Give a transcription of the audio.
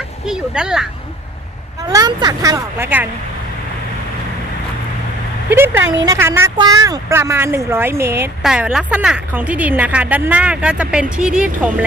ที่อยู่ด้านหลัง เราเริ่มจากทางออกแล้วกัน ที่ดินแปลงนี้นะคะ หน้ากว้างประมาณ 100 เมตร แต่ลักษณะของที่ดินนะคะ ด้านหน้าก็จะเป็นที่ที่ถม